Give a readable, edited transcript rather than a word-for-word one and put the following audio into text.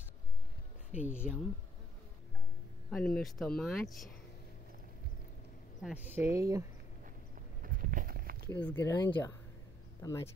Feijão. Olha meus tomates. Tá cheio. Aqui os grandes, ó. Tomate.